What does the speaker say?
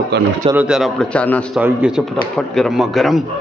ચલો ત્યારે આપણે ચા નાસ્તો આવી ગયો છે, ફટાફટ ગરમમાં ગરમ.